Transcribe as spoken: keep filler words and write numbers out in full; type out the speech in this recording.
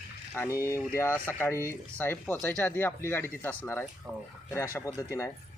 आणि उद्या सकाळी साहेब पोचायच्या आधी आपली गाडी तिथं असणार आहे. हो. तर अशा पद्धतीने आहे.